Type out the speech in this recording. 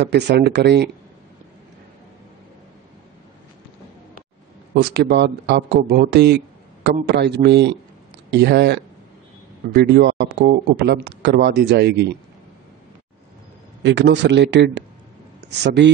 पे सेंड करें। उसके बाद आपको बहुत ही कम प्राइस में यह वीडियो आपको उपलब्ध करवा दी जाएगी। इग्नू से रिलेटेड सभी।